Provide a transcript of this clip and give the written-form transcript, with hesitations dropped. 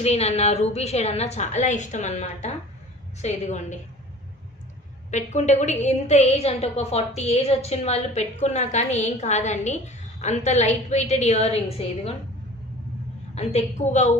Green అన్న ruby shade అన్న చాలా ఇష్టం అన్నమాట. సో ఇదిగోండి, పెట్టుకుంటే కూడా ఎంత ఏజ్ అంటే ఒక 40 ఏజ్ వచ్చిన వాళ్ళు పెట్టుకున్నా కానీ ఏం కాదండి, అంత light weighted ear rings. ఇదిగోండి, అంత ఎక్కువగా.